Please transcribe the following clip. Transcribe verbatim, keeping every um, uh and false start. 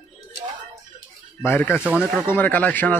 ভাইয়ের কাছে অনেক রকমের কালেকশন।